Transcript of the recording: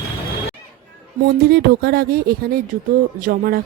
মন্দিরে ঢোকার আগে এখানে জুতো জমা রাখা।